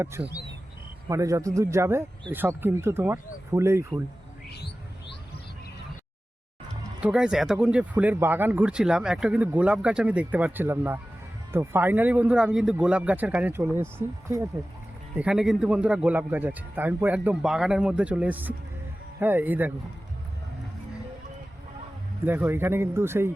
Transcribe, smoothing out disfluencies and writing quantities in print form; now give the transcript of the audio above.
পাচ্ছ, মানে যতদূর যাবে সব কিন্তু তোমার ফুলেই ফুল। তো গাইস, এতক্ষণ যে ফুলের বাগান ঘুরছিলাম, একটা কিন্তু গোলাপ গাছ আমি দেখতে পাচ্ছিলাম না। তো ফাইনালি বন্ধুরা, আমি কিন্তু গোলাপ গাছের কাছে চলে এসেছি, ঠিক আছে। এখানে কিন্তু বন্ধুরা গোলাপ গাছ আছে। তা আমি পুরো একদম বাগানের মধ্যে চলে এসেছি। হ্যাঁ, এই দেখো দেখো, এখানে কিন্তু সেই।